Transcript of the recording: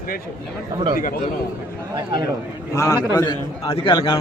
అధికారులు.